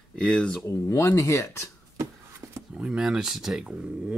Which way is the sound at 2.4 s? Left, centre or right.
Right.